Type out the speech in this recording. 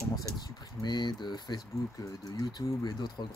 Commence à être supprimé de Facebook, de YouTube et d'autres.